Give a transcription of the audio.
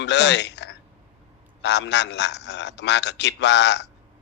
เลย ตามนั่นล่ะ อาตมาก็คิดว่า